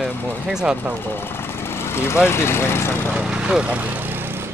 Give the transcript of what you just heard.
뭐 행사한다고 비발디 뭐 행사인가요? 그거 갑니다.